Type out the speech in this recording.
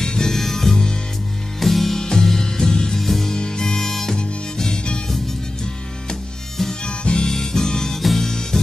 (no speech)